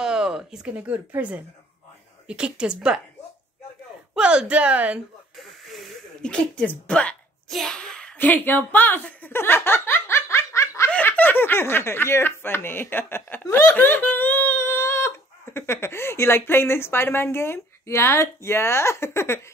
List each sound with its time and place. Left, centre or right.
0.0 s a sound: centre
1.2 s speech: right
2.2 s a woman's voice: right
4.1 s a woman's voice: centre
5.7 s snake: centre
6.2 s speech: centre
7.4 s a sound: centre
8.2 s speech: left
9.3 s speech: left
10.0 s laughter: left
11.1 s speech: left